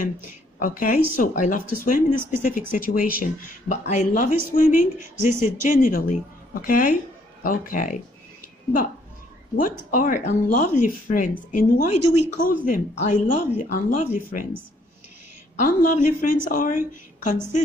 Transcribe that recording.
Okay, so I love to swim in a specific situation, but I love swimming, this is generally, okay? Okay. But what are unlovely friends and why do we call them unlovely friends? Unlovely friends are considered.